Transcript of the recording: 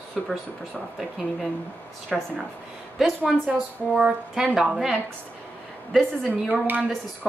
Super, super soft. I can't even stress enough. This one sells for $10. Next, this is a newer one. This is